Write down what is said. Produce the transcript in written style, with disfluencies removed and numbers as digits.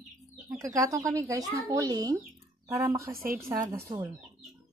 Nagkagatong kami guys ng uling para makasave sa gasol.